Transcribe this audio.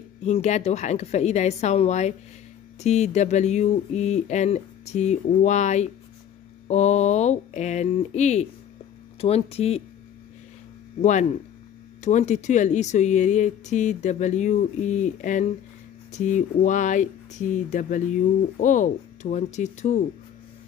Hingaada waxa aan ka faa'iidaya saan waaye: TWENTYONE 21, 22 al iisoo yeeriyey, TWENTYTWO 22.